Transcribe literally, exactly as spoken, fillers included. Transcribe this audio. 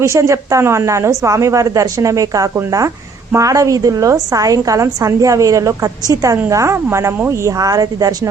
విషయం చెప్తాను అన్నాను. స్వామివారి దర్శనమే కాకుండా మాడ వీధుల్లో సాయంకాలం సంధ్యావేళలో ఖచ్చితంగా మనము ఈ హారతి దర్శనం.